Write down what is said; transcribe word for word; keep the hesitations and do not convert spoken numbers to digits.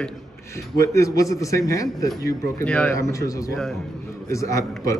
What is, was it the same hand that you broke in the Yeah, yeah. amateurs as well? Yeah, yeah. Is uh, but.